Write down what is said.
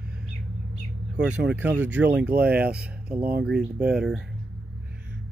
Of course, when it comes to drilling glass, the longer the better.